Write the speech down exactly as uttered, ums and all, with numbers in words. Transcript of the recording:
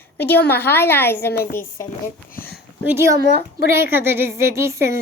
Videomu hala izlemediyseniz, videomu buraya kadar izlediyseniz.